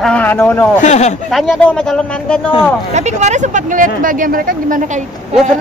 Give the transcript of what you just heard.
Ah, no no. Tanya dong sama calon manten no. Tapi kemarin sempat ngeliat kebahagiaan mereka gimana kayak? Ya.